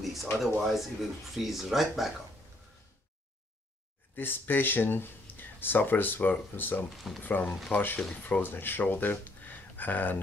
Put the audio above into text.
Weeks. Otherwise, it will freeze right back up. This patient suffers from partially frozen shoulder, and